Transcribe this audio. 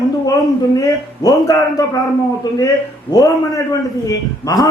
ముందు ఓం ఉంటుంది, ఓంకారంతో ప్రారంభమవుతుంది. ఓం అనేటువంటిది మహా.